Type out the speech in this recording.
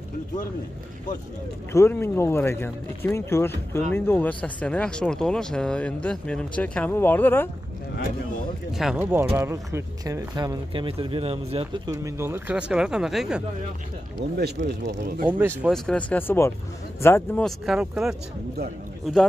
Puli 4000. 4000 dollar ekan. 2004, 4000 dollar, состояние yaxshi, o'rtoqlar. Endi menimcha kami bordir, a? Kami bor, baribir kamini kamaytirib beramiz deyapti. 4000 dollar. Краска lari qanaqa ekan? 15% bor xolos. 15% краска si bor. Задний мост, коробка larchi? Удар. Удар.